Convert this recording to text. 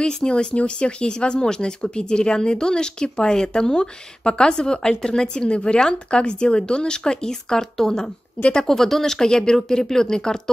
Выяснилось, не у всех есть возможность купить деревянные донышки, поэтому показываю альтернативный вариант, как сделать донышко из картона. Для такого донышка я беру переплетный картон.